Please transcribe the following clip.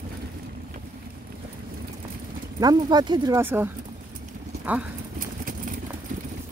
나무 밭에 들어가서. 아.